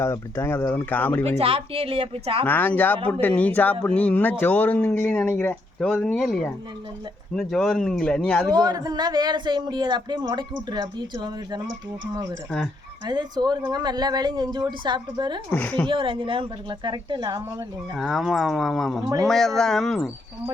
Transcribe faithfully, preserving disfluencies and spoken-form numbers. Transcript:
அது அப்படித்தாங்க, அது வந்து காமெடி பண்ணி. போய் சாப்பிட்டியே இல்லையா? போய் சாப்பிட்டு. நான் சாப்பிட்டேன், நீ சாப்பிடு. நீ இன்னும் சோறு இருந்துங்களேன்னு நினைக்கிறேன். சோறு தின்னியா இல்லையா? இல்ல இல்ல இல்ல. இன்னும் சோறு இருந்துங்களே நீ அதுக்கு. சோறு தின்னா வேலை செய்ய முடியாது, அப்படியே முடக்கி விட்டுரு, அப்படியே சோம்பேறித்தனமா தூக்கமா வரும். ஆ. அதே சோறு திங்காம எல்லா வேலையும் செஞ்சு ஓட்டி சாப்பிட்டு பாரு, ஃப்ரீயா ஒரு அஞ்சு நேரம் படுக்கலாம். கரெக்டா இல்லை? ஆமாவா இல்லைங்களா? ஆமாம் ஆமாம் ஆமாம் ஆமாம், உண்மையாக தான்.